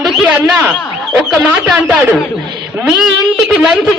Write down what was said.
అందుకే అన్న ఒక్క మాట అంటాడు, మీ ఇంటికి మంచి.